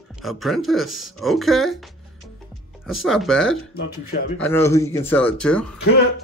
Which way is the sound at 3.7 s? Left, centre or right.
Left.